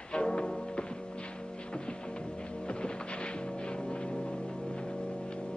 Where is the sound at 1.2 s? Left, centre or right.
Left.